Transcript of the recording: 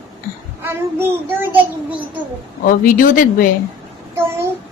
আমি ভিডিও দেখি, ভিডিও। ও ভিডিও দেখবে? তুমি।